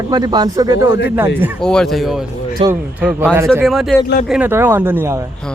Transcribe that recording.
માંથી 500 કે તો હોતી જ નાખજે. ઓવર થઈ, ઓવર, થોડુંક થોડુંક વધારે. 500 કે માંથી 1 લાખ કહીને તોય વાંધો નહીં આવે.